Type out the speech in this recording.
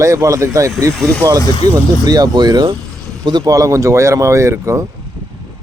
பழைய பாலத்துக்கு தான் இப்படி, புது பாலத்துக்கு வந்து ஃப்ரீயாக போயிடும். புது பாலம் கொஞ்சம் உயரமாகவே இருக்கும்.